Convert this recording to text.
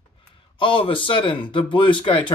All of a sudden, the blue sky